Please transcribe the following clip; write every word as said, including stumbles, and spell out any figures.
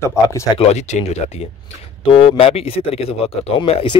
तब आपकी psychology change हो जाती है। तो मैं भी इसी तरीके से वर्क करता हूँ। मैं इसी।